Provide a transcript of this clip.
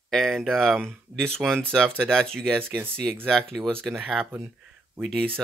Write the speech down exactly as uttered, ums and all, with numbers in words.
And, um, this one's after that, you guys can see exactly what's gonna happen with this.